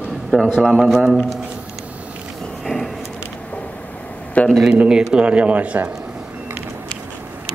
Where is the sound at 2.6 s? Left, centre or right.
Centre.